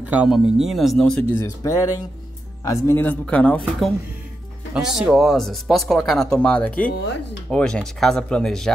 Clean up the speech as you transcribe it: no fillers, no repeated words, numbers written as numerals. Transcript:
Calma, meninas, não se desesperem. As meninas do canal ficam ansiosas. Posso colocar na tomada aqui? Pode. Ô, gente, casa planejada.